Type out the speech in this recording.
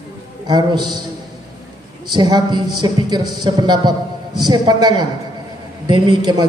Harus sehati, sepikir, sependapat, sepandangan demi kemajuan.